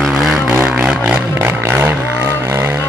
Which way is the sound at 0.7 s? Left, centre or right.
Centre.